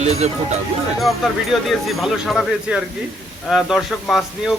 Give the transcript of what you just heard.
লেজে ফোটা, বুঝলেন? আপনার ভিডিও দিয়েছি, ভালো সাড়া পেয়েছি আর কি। দর্শক মাছ নিয়েও।